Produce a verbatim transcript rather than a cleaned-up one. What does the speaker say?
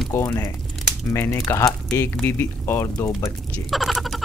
कौन है? मैंने कहा एक बीबी और दो बच्चे।